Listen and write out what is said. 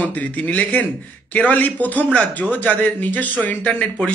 তিনি লেখেন, কেরলই প্রথম রাজ্য যাদের নিজস্ব ইন্টারনেট।